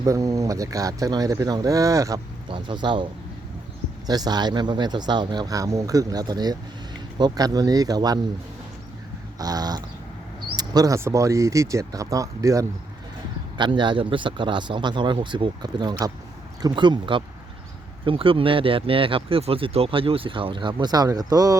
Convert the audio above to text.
เบิ่งบรรยากาศจักหน่อยเด้อพี่น้องเด้อครับ ตอนเช้าๆ สายๆ แม่นบ่แม่นเช้าๆ นะครับ 5 โมงครึ่งแล้วตอนนี้ พบกันวันนี้กับวันพฤหัสบดีที่ 7 นะครับเนาะ เดือนกันยายน พุทธศักราช 2566 ครับพี่น้องครับ ครึ้มๆ ครับ ครึ้มๆ แน่แดดแน่ครับ คือฝนสิตกพายุสิเข้านะครับ เมื่อเช้านี่ก็ต